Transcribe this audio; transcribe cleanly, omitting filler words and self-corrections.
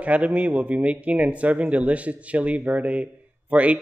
Academy will be making and serving delicious chili verde for 8